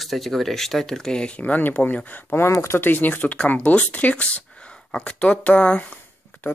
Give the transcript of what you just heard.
Кстати говоря, считать, только я их имен не помню. По-моему, кто-то из них тут Комбустрикс, а кто-то.